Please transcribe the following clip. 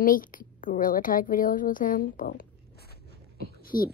Make Gorilla Tag videos with him, but he